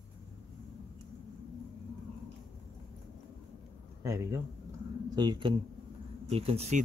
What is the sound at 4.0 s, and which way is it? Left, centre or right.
A man's voice, centre.